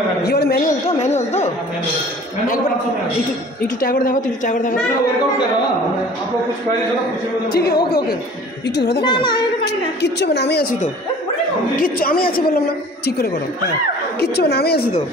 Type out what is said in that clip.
ये वाला ম্যানুয়াল তো, ম্যানুয়াল তো। একবার একটু একটু ট্রাই করে দেখো তো, একটু ট্রাই করে দেখো। वर्कआउट कर रहा हूँ, आपको कुछ क्वेरीज हो तो पूछिए। ঠিক আছে, ওকে ওকে, একটু ধরে দেখো না। কিচ্ছু হবে না, আমি আছি তো। কিচ্ছু, আমি আছি বললাম না, ঠিক করে করো। হ্যাঁ, কিচ্ছু হবে না, আমি আছি তো।